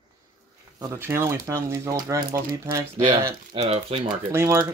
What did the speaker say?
Of the channel, we found these old Dragon Ball Z packs at a flea market. Flea market.